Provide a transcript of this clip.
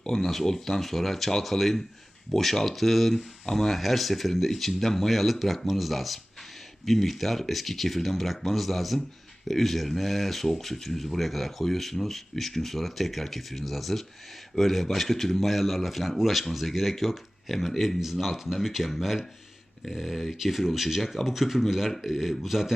Ondan sonra olduktan sonra çalkalayın, boşaltın ama her seferinde içinden mayalık bırakmanız lazım. Bir miktar eski kefirden bırakmanız lazım ve üzerine soğuk sütünüzü buraya kadar koyuyorsunuz. 3 gün sonra tekrar kefiriniz hazır. Öyle başka türlü mayalarla falan uğraşmanıza gerek yok. Hemen elinizin altında mükemmel kefir oluşacak. Bu köpürmeler bu zaten.